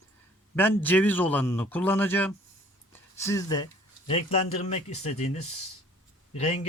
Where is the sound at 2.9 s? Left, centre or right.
Centre.